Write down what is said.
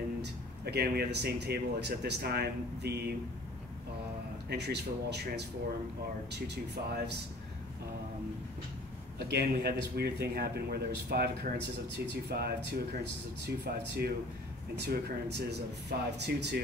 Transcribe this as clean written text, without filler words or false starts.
And again, we have the same table, except this time the entries for the Walsh transform are 225s. Again, we had this weird thing happen where there was 5 occurrences of 225, 2 occurrences of 252, and 2 occurrences of 522.